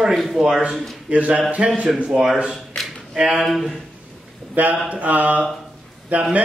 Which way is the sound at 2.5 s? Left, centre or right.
Centre.